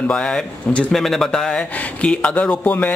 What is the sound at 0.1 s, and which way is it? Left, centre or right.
Speech, centre.